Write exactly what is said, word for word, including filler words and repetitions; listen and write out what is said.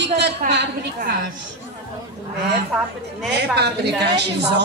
Викат паприкаш. Не, папри, не паприкаш.